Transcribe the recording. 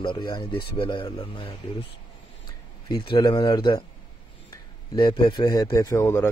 Yani desibel ayarlarını ayarlıyoruz. Filtrelemelerde LPF, HPF olarak.